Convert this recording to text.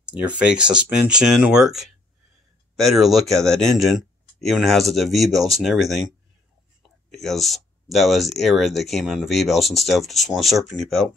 Your fake suspension work. Better look at that engine. Even has the V-belts and everything. Because that was the era that came out of V-belts instead of just one serpentine belt.